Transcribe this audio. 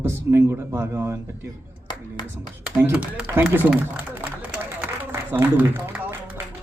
ബ്ലോക്ക്ബസ്റ്ററിന്റെയും കൂടെ ഭാഗമാവാൻ പറ്റിയത് വലിയ വലിയ സന്തോഷം. Thank you, thank you so much. Sound പോയി.